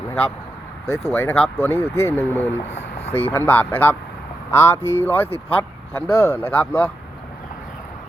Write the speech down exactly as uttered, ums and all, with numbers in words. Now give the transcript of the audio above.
นะครับ สวยๆนะครับ ตัวนี้อยู่ที่ หมื่นสี่พัน บาทนะครับ อาร์ ที หนึ่งร้อยสิบ พัททันเดอร์นะครับเนาะ